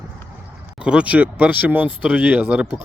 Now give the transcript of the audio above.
Коротше, перший монстр є. Зараз покажу.